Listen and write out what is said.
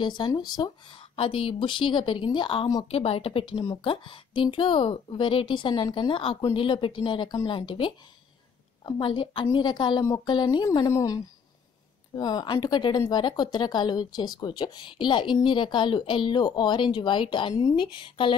చేశాను. సో అది బుషీగా పెరిగింది. ఆ మొక్కే బయట పెట్టిన మొక్క. దీంట్లో వెరైటీస్ అన్నాను కన్నా ఆ కుండీలో పెట్టిన రకం లాంటివి. మళ్ళీ అన్ని రకాల మొక్కలని మనము అంటుకట్టడం ద్వారా కొత్త రకాలు చేసుకోవచ్చు. ఇలా ఇన్ని రకాలు yellow, orange, white అన్ని కలర్.